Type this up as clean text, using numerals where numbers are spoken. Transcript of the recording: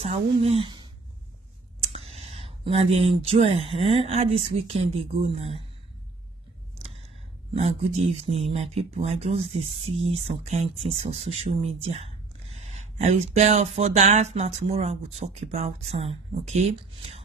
Women, una dey enjoy, eh? How this weekend dey go now? Na good evening, my people. I just dey see some kind things for social media. I will spell for that. Now tomorrow I will talk about am, okay?